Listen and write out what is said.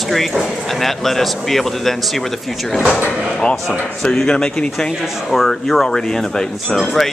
And that let us be able to then see where the future is. Awesome. So you're going to make any changes, or you're already innovating? So right.